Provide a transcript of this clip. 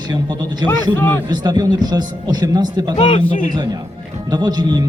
Się pododdział 7 wystawiony przez 18. Batalion Dowodzenia. Dowodzi nim